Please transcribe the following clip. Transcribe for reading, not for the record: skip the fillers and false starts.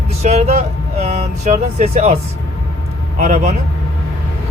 Dışarıdan sesi az arabanın.